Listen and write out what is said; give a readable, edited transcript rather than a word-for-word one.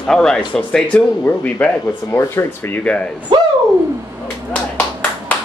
All right, so stay tuned. We'll be back with some more tricks for you guys. Woo! All right.